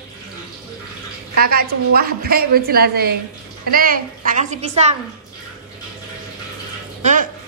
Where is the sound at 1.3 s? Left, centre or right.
Right.